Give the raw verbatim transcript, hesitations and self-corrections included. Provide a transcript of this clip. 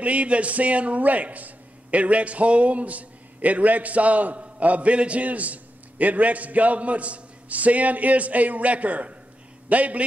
Believe that sin wrecks. It wrecks homes, it wrecks uh, uh, villages, it wrecks governments. Sin is a wrecker. They believe.